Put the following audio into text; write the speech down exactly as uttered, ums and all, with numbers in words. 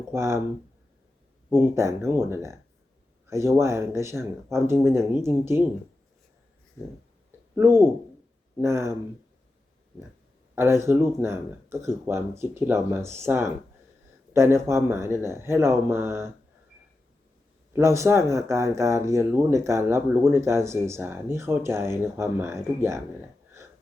ความ ปรุงแต่งทั้งหมดนั่นแหละ ใครจะว่ากันก็ช่าง ความจริงเป็นอย่างนี้จริงๆ รูปนาม อะไรคือรูปนามล่ะก็คือความคิดที่เรามาสร้าง แต่ในความหมายนี่แหละ ให้เรามา เราสร้างอาการการเรียนรู้ในการรับรู้ในการสื่อสารที่เข้าใจในความหมายทุกอย่างนี่แหละ